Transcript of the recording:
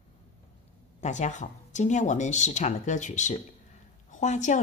大家好，今天我们试唱的歌曲是《花轿。